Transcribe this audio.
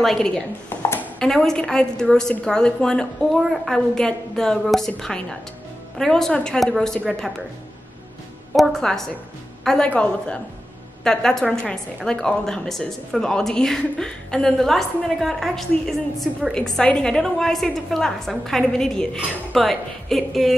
Like it again. And I always get either the roasted garlic one or I will get the roasted pine nut. But I also have tried the roasted red pepper or classic. I like all of them. That's what I'm trying to say. I like all the hummuses from Aldi. And then the last thing that I got actually isn't super exciting. I don't know why I saved it for last. I'm kind of an idiot. But it is